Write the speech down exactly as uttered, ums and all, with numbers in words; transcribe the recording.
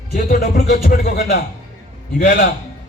చేతితో డబ్బులు ఖర్చు పెట్టుకోకుండా ఈవేళ.